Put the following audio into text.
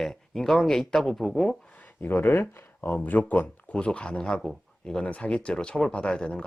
인과관계 있다고 보고 이거를 무조건 고소 가능하고 이거는 사기죄로 처벌받아야 되는 거.